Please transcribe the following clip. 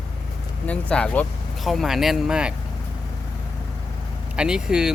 เนื่องจากรถเข้ามาแน่นมาก อันนี้คือ